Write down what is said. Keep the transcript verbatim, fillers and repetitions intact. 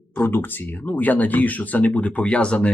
продукції. Ну, я надію, що це не буде пов'язане.